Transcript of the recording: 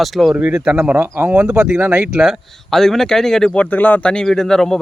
லாஸ்ட்டில் ஒரு வீடு தென்னை மரம். அவங்க வந்து பார்த்திங்கன்னா நைட்டில் அதுக்கு முன்னே கைனி காட்டி போகிறதுக்குலாம் தனி வீடு இருந்தால் ரொம்ப.